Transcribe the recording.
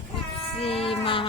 FC มา